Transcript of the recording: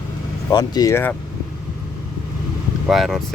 ร้อนจีนะครับ วายรถ